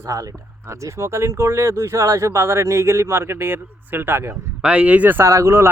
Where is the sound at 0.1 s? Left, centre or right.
Right.